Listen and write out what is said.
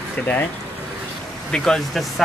Today, because the